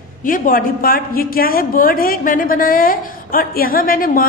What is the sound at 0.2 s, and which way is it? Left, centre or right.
A woman's voice, left.